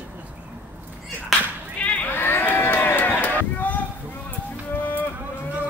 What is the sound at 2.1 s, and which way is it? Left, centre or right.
Run, left.